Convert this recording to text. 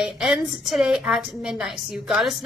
Ends today at midnight, so you've got to